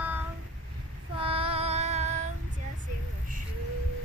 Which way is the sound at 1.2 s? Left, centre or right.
Centre.